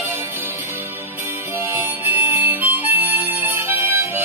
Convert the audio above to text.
(no speech)